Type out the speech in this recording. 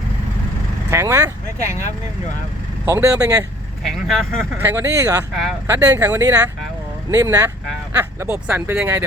แข็งไหม ไม่แข็งครับนิ่มอยู่ครับ ของเดิมเป็นไง แข็งครับ แข็งกว่านี้อีกเหรอ ครับ คลัตช์เดิมแข็งกว่านี้นะ ครับผม นิ่มนะ ครับ อ่ะระบบสั่นเป็นยังไง